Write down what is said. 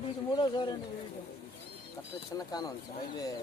ఇది మూడోసారి అండి. కరెక్ట్ చిన్న కానం ఉంది సార్ రైల్వే.